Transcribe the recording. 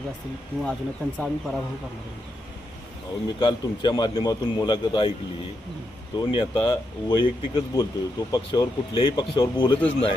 असतील किंवा अजून त्यांचा आम्ही पराभव करणार आहोत. अहो, मी काल तुमच्या माध्यमातून मुलाखत ऐकली. तो नेता वैयक्तिकच बोलतोय, तो पक्षावर, कुठल्याही पक्षावर बोलतच नाही.